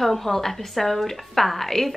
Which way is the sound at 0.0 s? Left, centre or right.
Centre.